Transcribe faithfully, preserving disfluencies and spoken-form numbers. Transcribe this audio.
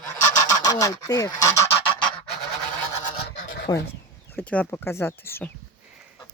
Ой, тихо. Ой, хотіла показати, що.